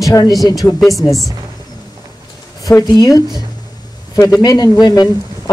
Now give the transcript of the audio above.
Turn it into a business. For the youth, for the men and women.